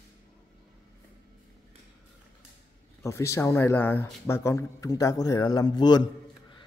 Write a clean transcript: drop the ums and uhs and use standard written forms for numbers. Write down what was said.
Ở phía sau này là bà con chúng ta có thể là làm vườn.